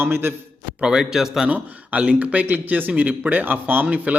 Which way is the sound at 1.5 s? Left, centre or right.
Right.